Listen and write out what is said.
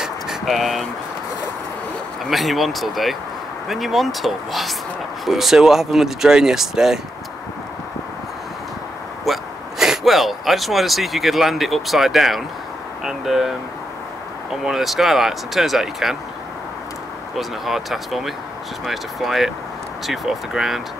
A Monumental day. Monumental? What's that? So what happened with the drone yesterday? I just wanted to see if you could land it upside down and on one of the skylights, and turns out you can. It wasn't a hard task for me. Just managed to fly it 2 foot off the ground.